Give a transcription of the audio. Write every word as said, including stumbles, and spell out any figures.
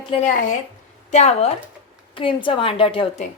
घातलेले आहेत, त्यावर क्रीमचं भांडं ठेवते.